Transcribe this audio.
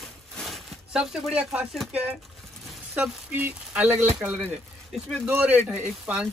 सबसे बढ़िया खासियत क्या है, सबकी अलग अलग कलर है। इसमें दो रेट है, एक 500।